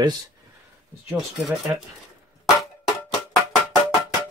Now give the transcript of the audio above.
Is just give it a